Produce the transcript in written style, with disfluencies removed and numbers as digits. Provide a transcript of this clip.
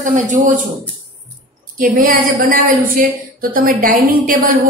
તમે જુઓ છો કે મેં આજે બનાવેલું છે, તો તમે ડાઇનિંગ ટેબલ.